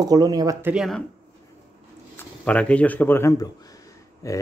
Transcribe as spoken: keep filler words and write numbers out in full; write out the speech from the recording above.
Colonia bacteriana, para aquellos que, por ejemplo,